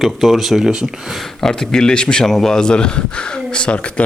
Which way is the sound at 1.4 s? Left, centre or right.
Centre.